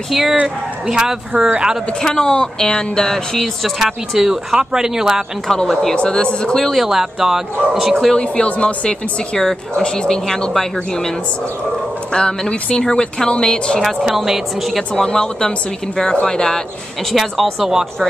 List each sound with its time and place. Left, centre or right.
0.1 s speech: centre
2.0 s speech: centre
3.3 s speech: centre
5.7 s speech: centre
5.9 s speech: centre
6.6 s speech: centre
8.2 s a woman's voice: left
12.1 s speech: centre
13.8 s speech: centre
15.0 s speech: centre
17.1 s speech: centre